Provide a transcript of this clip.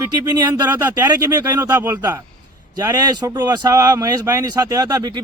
બીટીપીની અંદર હતા ત્યારે કેમ એ કઈ નહોતા બોલતા? જ્યારે છોટુ વસાવા મહેશભાઈની સાથે હતા બીટીપી.